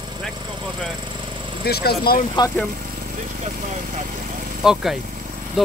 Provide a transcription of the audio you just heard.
Lekko może. Dyszka z małym hakiem. Dyszka z małym hakiem. Okej.